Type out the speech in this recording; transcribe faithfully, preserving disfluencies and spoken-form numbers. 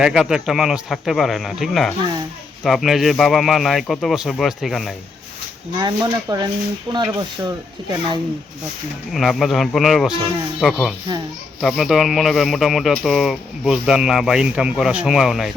একা তো একটা মানুষ থাকতে পারে না, ঠিক না? হ্যাঁ। তো আপনি যে বাবা মা নাই, কত বছর বয়স থেকে নাই? নাই, মনে করেন পনেরো বছর থেকে নাই বাপ মা। মানে আপনার যখন পনেরো বছর হ্যাঁ। তখন? হ্যাঁ। তো আপনি তখন মনে করেন মোটামুটি অত বোঝদার না বা ইনকাম করার সময়ও নাই।